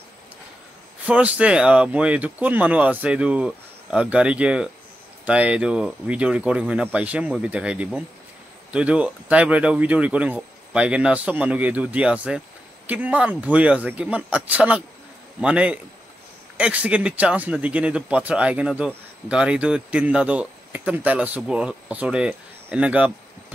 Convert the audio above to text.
First te moi etu kun manu ase etu gari ke tai etu video recording hoina paise, moi bi dekhai dibo. To etu tai para etu video recording pai kena sob manu ke etu dia ase. Kiman bhoi ase, kiman achanak, mane 1 second bi chance na di kena etu pathor ahi kena to gari tu tinta to ekdam tai la suku osor te eneka.